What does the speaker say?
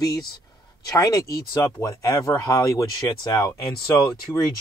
China eats up whatever Hollywood shits out. And so to